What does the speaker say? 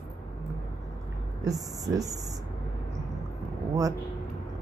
Is this what?